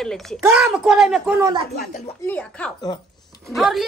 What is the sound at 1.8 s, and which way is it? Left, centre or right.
Speech, left.